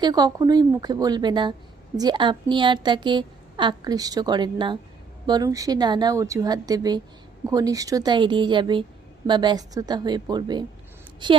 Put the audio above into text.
কখনোই মুখে বলবে না যে আপনি আর তাকে আকৃষ্ট করেন না, বরং সে নানা অজুহাত দেবে, ঘনিষ্ঠতা এড়িয়ে যাবে বা ব্যস্ততা হয়ে পড়বে। সে।